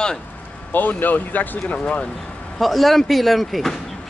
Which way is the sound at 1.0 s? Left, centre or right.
Left.